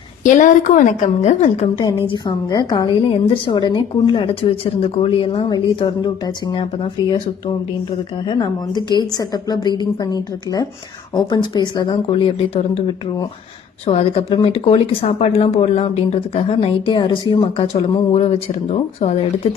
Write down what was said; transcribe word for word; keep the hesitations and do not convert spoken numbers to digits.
எல்லாருக்கும் வணக்கம்ங்க. Welcome to NIG ஃபார்முங்க. காலையில் எந்திரிச்ச உடனே கூண்டில் அடைச்சி வச்சிருந்த கோழியெல்லாம் வெளியே திறந்து விட்டாச்சுங்க. அப்போ தான் ஃப்ரீயாக சுற்றும் அப்படின்றதுக்காக. நம்ம வந்து கேஜ் செட்டப்பில் ப்ரீடிங் பண்ணிட்டு இருக்கல, ஓப்பன் ஸ்பேஸில் தான் கோழி அப்படியே திறந்து விட்டுருவோம். ஸோ அதுக்கப்புறமேட்டு கோழிக்கு சாப்பாடுலாம் போடலாம் அப்படின்றதுக்காக நைட்டே அரிசியும் மக்காச்சோளமும் ஊற வச்சுருந்தோம். ஸோ அதை எடுத்து.